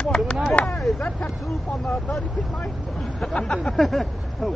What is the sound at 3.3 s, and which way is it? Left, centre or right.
Speech, centre.